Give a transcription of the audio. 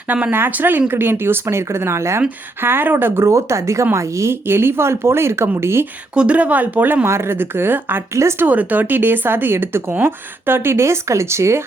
நம்ம natural ingredient use பண்ணியிருக்கிறதுனால ஹேரோட growth அதிகமாகி எலிவால் போல் இருக்க முடி குதிரைவால் போல் மாறுறதுக்கு அட்லீஸ்ட் ஒரு 30 டேஸாவது எடுத்துக்கும். 30 டேஸ் கழித்து.